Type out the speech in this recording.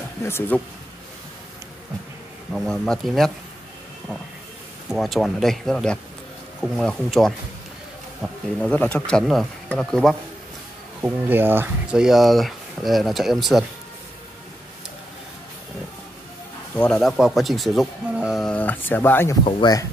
Để sử dụng. Dòng Martinez bò tròn ở đây rất là đẹp, khung là khung tròn thì nó rất là chắc chắn rồi, rất là cơ bắp. Khung thì dây đây là chạy âm sườn, do là đã qua quá trình sử dụng, xe bãi nhập khẩu về.